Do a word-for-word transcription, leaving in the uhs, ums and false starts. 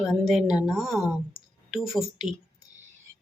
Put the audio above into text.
வந்து என்னென்னா two fifty.